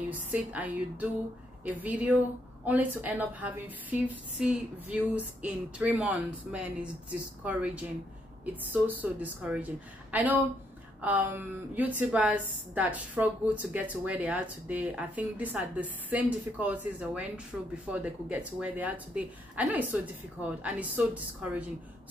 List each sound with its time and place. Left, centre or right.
0.1 s a woman's voice: centre